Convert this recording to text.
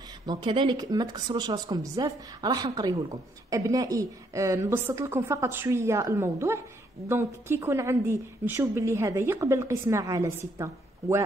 Donc كذلك ما تكسروش راسكم بزاف، راح نقريه لكم أبنائي. نبسط لكم فقط شوية الموضوع. Donc كي يكون عندي نشوف باللي هذا يقبل القسمة على 6.